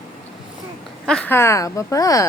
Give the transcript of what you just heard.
Haha, বাবা।